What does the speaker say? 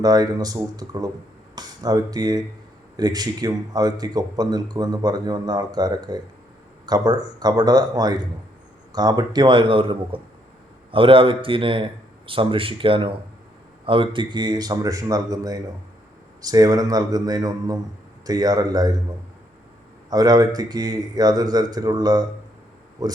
ഉണ്ടായിരുന്ന സുഹൃത്തുക്കളും ആ വ്യക്തിയെ രക്ഷിക്കും, ആ വ്യക്തിക്കൊപ്പം നിൽക്കുമെന്ന് പറഞ്ഞു വന്ന ആൾക്കാരൊക്കെ കപടമായിരുന്നു, കാപട്യമായിരുന്നു അവരുടെ മുഖം. അവരാ വ്യക്തിനെ സംരക്ഷിക്കാനോ ആ വ്യക്തിക്ക് സംരക്ഷണം നൽകുന്നതിനോ സേവനം നൽകുന്നതിനോ ഒന്നും തയ്യാറല്ലായിരുന്നു. അവരാ വ്യക്തിക്ക് യാതൊരു തരത്തിലുള്ള ഒരു.